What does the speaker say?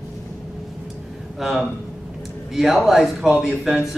The Allies called the offensive.